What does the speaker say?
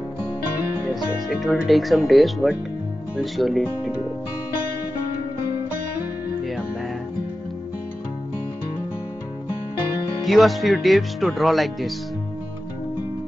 Yes. It will take some days, but we'll surely do it. Yeah, man. Give us few tips to draw like this.